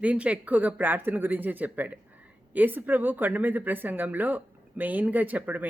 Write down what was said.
దీంట్లో ఎక్కువగా ప్రార్థన గురించే చెప్పాడు. యేసుప్రభు కొండ మీద ప్రసంగంలో మెయిన్గా చెప్పడం.